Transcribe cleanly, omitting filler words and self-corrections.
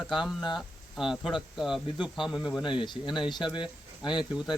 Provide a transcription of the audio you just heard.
કામના થોડાક બીજું ફાર્મ અમે બનાવીએ છીએ, એના હિસાબે અહીંયાથી ઉતારી.